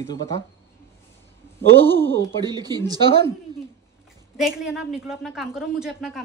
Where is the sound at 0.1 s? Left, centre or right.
Centre.